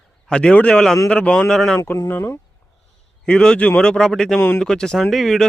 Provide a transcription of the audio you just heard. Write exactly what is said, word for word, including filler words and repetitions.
ఆ దేవుడి దయ వల్ల అందరూ బాగున్నారని అనుకుంటున్నాను. ఈరోజు మరో ప్రాపర్టీ అయితే ముందుకు వచ్చేసాండి. వీడియో.